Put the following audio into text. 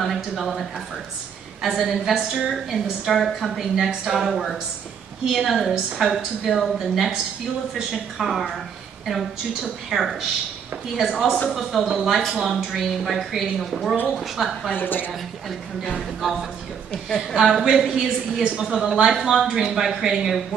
Development efforts. As an investor in the startup company Next AutoWorks, he and others hope to build the next fuel-efficient car in Ouachita Parish. He has also fulfilled a lifelong dream by creating a world-class, by the way, I'm going to come down and golf with you. He has fulfilled a lifelong dream by creating a